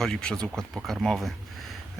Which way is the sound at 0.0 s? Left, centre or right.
Centre.